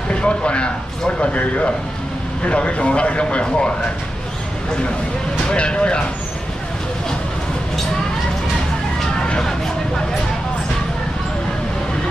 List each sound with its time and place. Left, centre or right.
0.1 s speech: left
5.5 s speech: left